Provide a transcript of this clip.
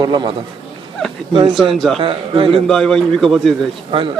Zorlamadan. İnsanca. Ha, Öbüründe hayvan gibi kapatıyor direkt. Aynen.